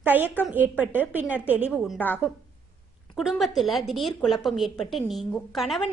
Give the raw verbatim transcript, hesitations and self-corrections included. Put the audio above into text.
தயக்கம் ஏற்பட்டு பின்னர் தெளிவு உண்டாகும். குடும்பத்துல திடீர் குழப்பம் ஏற்பட்டு நீங்கும். கணவன்.